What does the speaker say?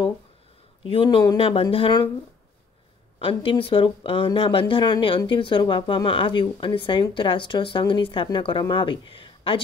યુનોના બંધારણને અંતિમ સ્વરૂપ આપવામાં આવ્યું અને સંયુક્ત રાષ્ટ્ર સંઘની સ્થાપના કરવામાં આવી. આજે.